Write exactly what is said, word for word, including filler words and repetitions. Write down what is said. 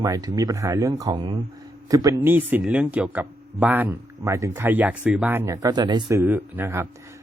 หมายถึงมีปัญหาเรื่องของคือเป็นหนี้สินเรื่องเกี่ยวกับบ้าน หมายถึงใครอยากซื้อบ้านเนี่ยก็จะได้ซื้อนะครับ